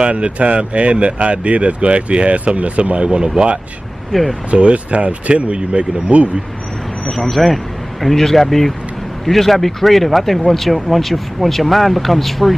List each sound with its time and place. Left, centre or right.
0.0 s speech: right
4.1 s speech: centre
4.5 s speech: right
7.1 s speech: centre